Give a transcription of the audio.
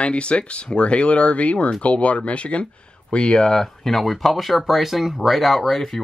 96. We're Haylett RV. We're in Coldwater, Michigan. We, you know, we publish our pricing right outright. If you